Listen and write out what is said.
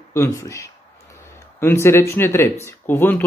însuși. Înțelepciune drepți, cuvântul.